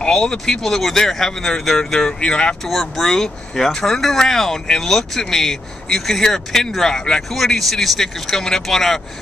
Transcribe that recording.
All the people that were there having their you know, after work brew turned around and looked at me. You could hear a pin drop. Like, who are these city slickers coming up on our?